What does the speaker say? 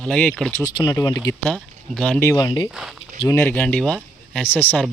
అలాగే ఇక్కడ చూస్తున్నటువంటి గిత్త గాండీవా అండి, జూనియర్ గాండీవా SSR.